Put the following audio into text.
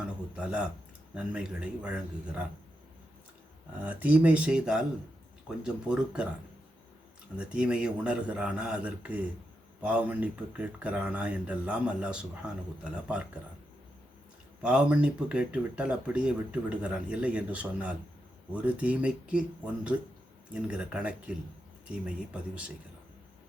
தஆலா நன்மைகளை வழங்குகிறான். தீமை செய்தால் கொஞ்சம் பொறுக்கிறான். அந்த தீமையை உணர்கிறானா, அதற்கு பாவமன்னிப்பு கேட்கிறானா என்றெல்லாம் அல்லாஹ் சுப்ஹானஹு தஆலா பார்க்கிறான். பாவமன்னிப்பு கேட்டுவிட்டால் அப்படியே விட்டு விடுகிறான். இல்லை என்று சொன்னால் ஒரு தீமைக்கு ஒன்று என்கிற கணக்கில் தீமையை பதிவு செய்கிறான்.